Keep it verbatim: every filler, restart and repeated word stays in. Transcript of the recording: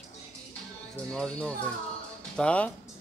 dezenove e noventa. Tá?